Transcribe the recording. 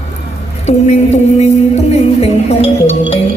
ตุงเน่งตุงเน่งตุงเน่งเต็งตงกงเต็ง